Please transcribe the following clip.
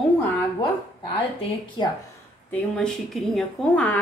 Com água, tá? Eu tenho aqui, ó, tem uma xicrinha com água.